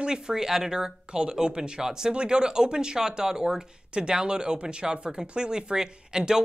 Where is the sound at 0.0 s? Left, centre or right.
Right.